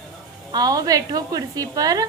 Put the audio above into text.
आओ बैठो कुर्सी पर।